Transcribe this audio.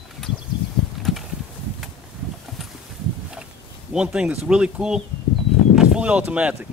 One thing that's really cool, it's fully automatic.